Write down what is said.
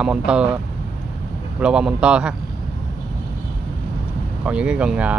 Monster, Lova Monster ha. Còn những cái gần.